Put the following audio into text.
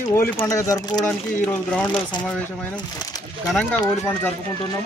హోలీ పండుగ జరుపుకోవడానికి ఈరోజు గ్రౌండ్లో సమావేశమైన ఘనంగా హోలీ పండుగ జరుపుకుంటున్నాము.